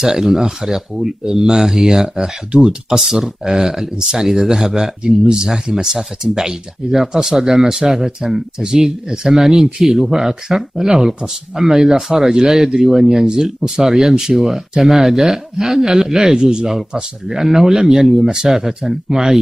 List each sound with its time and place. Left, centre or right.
0.2 s speech: centre
2.1 s speech: right